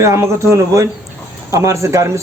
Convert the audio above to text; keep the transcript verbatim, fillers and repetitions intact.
আমার কথা হলো বোন, আমার যে গার্মেন্টস।